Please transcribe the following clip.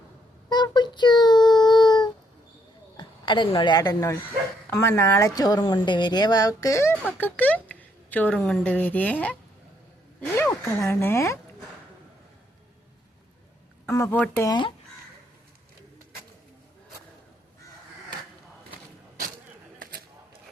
അടന്നോളി അടന്നോളി. അമ്മ നാളെ ചോറും കൊണ്ട് വരിക. വാക്ക് മക്കൾക്ക് ചോറും കൊണ്ട് വരിക. നല്ല മക്കളാണ്. അമ്മ പോട്ടെ.